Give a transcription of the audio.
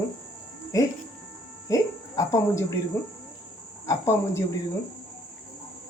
ஏ ஏ, அப்பா மூஞ்சி எப்படி இருக்கும்? அப்பா மூஞ்சி எப்படி இருக்கும்?